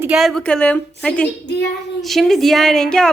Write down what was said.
Gel bakalım. Hadi. Şimdi diğer renk. Şimdi diğer renge.